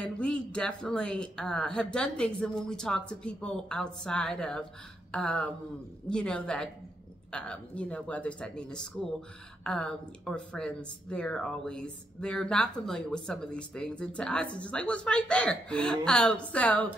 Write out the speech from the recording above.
And we definitely have done things, and when we talk to people outside of, you know, that, you know, whether it's at Nina's school or friends, they're not familiar with some of these things. And to us, it's just like, what's right there? Mm-hmm. So